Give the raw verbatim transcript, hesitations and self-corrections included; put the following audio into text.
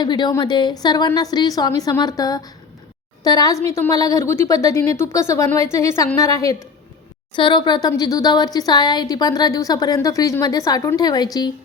व्हिडिओमध्ये सर्वांना श्री स्वामी समर्थ. तर आज मी तुम्हाला घरगुती पद्धतीने तूप कसं बनवायचं हे सांगणार आहेत. सर्वप्रथम जी दुधावरची साय आहे ती पंधरा दिवसापर्यंत फ्रीजमध्ये साठवून ठेवायची.